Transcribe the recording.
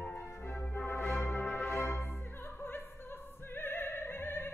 Se a questo.